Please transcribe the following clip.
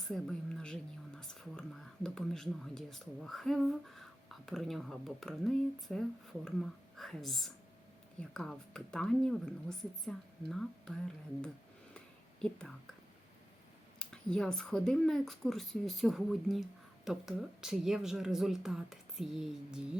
Себе і множині у нас форма допоміжного дієслова have, а про нього або про неї це форма has, яка в питанні виноситься наперед. І так, я сходив на екскурсію сьогодні, тобто чи є вже результат цієї дії.